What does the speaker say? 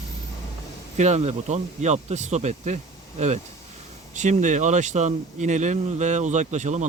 Fren ve buton yaptı, stop etti. Evet. Şimdi araçtan inelim ve uzaklaşalım.